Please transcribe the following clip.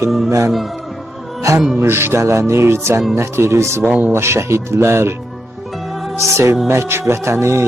Həm müjdələnir cənnəti rizvanla şəhidlər. Sevmək vətəni.